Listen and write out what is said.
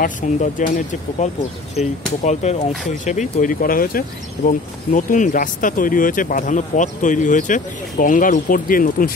সৌন্দর্যায়নের যে প্রকল্প, সেই প্রকল্পের অংশ হিসেবেই তৈরি করা হয়েছে এবং নতুন রাস্তা তৈরি হয়েছে, বাঁধানো পথ তৈরি হয়েছে, গঙ্গার উপর দিয়ে নতুন।